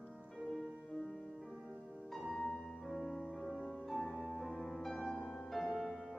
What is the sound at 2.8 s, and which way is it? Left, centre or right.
Music, centre.